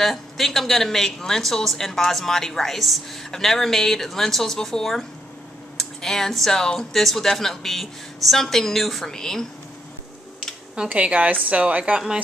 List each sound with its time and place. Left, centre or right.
0.0 s a woman's voice: centre
10.9 s a woman's voice: right